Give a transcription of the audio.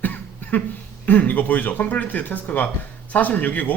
이거 보이죠? Complete task가 46이고.